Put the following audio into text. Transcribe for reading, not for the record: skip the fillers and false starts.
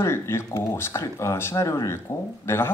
읽고 시나리오를 읽고 내가.